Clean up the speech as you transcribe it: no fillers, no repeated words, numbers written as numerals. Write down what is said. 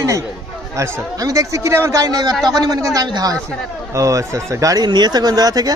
নেই। আচ্ছা। আমি দেখছি কি আমার গাড়ি নেই, এবার তখনই মনে করেন আমি ধাওয়া হয়েছি। ও আচ্ছা আচ্ছা, গাড়ি নিয়েছে কোন জায়গা থেকে?